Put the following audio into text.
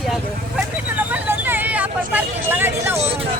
पण मी तुला म्हणलं नाही, आपण पार्किंगला गाडी लावू म्हणून.